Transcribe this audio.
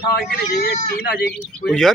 उठा के ले जाएंगे, एक कील आ जाएगी। यार।